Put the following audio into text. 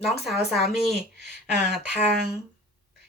น้องสาวสามี ทาง